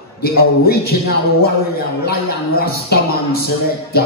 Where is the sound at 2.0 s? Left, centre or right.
Left.